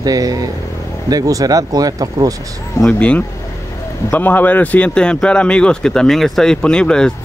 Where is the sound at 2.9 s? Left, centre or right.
Centre.